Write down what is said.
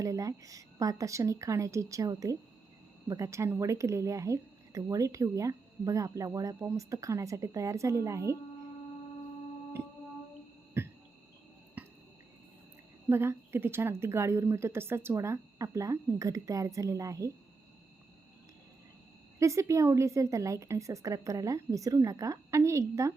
झालेला आहे. पाहता क्षणी खाण्याची इच्छा होते. बघा छान वडे केलेले आहेत. तर वडे ठेवूया. बघा आपला वडापाव मस्त खाण्यासाठी तयार झालेला आहे. बघा किती छान अगदी गाडीवर मिळतो तसाच वडा आपला घरी तयार झालेला आहे. रेसिपी आवडली असेल तर लाईक आणि सबस्क्राईब करायला विसरू नका आणि एकदा.